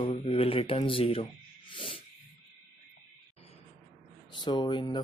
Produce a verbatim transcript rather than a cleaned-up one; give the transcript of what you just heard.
We will return zero. So in the